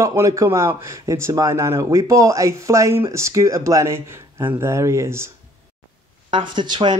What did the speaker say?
Not want to come out into my nano. We bought a flame scooter blenny, and there he is. After 20